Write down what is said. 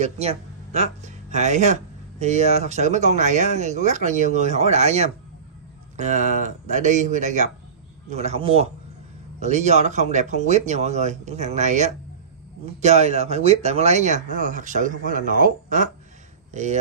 Giật nha. Đó, hệ ha. Thì thật sự mấy con này á có rất là nhiều người hỏi đại nha, đại đi thì đại gặp nhưng mà đại không mua, là lý do nó không đẹp không quyết nha mọi người. Những thằng này á chơi là phải quyết đại mới lấy nha, nó là thật sự không phải là nổ đó. Thì.